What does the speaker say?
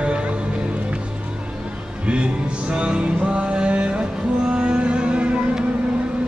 Being sung by a choir.